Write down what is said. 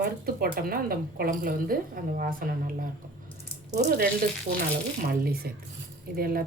வறுத்து போட்டோம்னா அந்த குழம்புல வந்து அந்த வாசனை நல்லாயிருக்கும். ஒரு 2 ஸ்பூன் அளவு மல்லி சேர்த்துக்கணும். இது எல்லாத்தையும்.